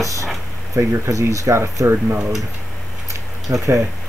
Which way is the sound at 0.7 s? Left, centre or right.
Right.